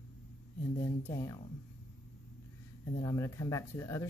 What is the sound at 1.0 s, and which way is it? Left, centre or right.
Speech, centre.